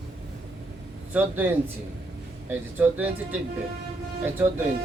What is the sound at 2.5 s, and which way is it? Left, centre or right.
Speech, centre.